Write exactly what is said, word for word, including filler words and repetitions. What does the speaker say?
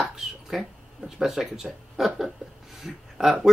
Okay? That's the best I can say. uh, we're